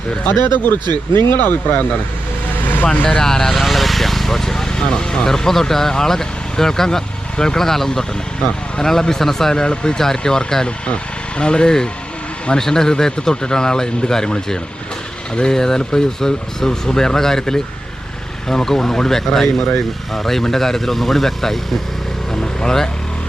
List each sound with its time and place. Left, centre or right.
0.3 s speech: left
2.9 s speech: left
3.2 s speech: centre
3.6 s speech: centre
10.8 s speech: left; by 21.6 s centre
22.4 s vehicle: centre